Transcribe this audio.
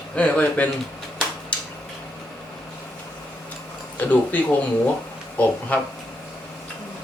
นี่ก็จะเป็น กระดูกซี่โครงหมูอบครับ